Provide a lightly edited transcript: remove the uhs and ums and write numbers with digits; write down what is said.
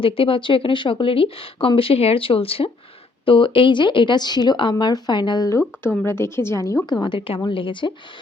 দেখতে পাচ্ছ এখানে সকলেরই কম বেশি হেয়ার চলছে। তো এই যে এটা ছিল আমার ফাইনাল লুক, তোমরা দেখে জানিও তোমাদের কেমন লেগেছে।